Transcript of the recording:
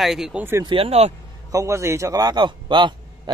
Này thì cũng phiên phiến thôi, không có gì cho các bác đâu. Vâng.